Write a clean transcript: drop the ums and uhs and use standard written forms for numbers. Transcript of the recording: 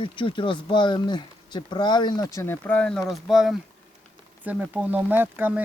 Чуть-чуть розбавимо, чи правильно, чи неправильно розбавимо цими повнометками.